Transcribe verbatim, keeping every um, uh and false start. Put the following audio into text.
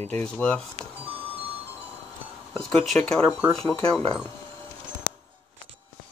Days left. Let's go check out our personal countdown.